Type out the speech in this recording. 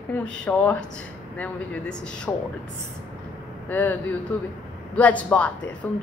Um short, né? Um vídeo desses shorts, né, do YouTube, do Edgewater. Foi um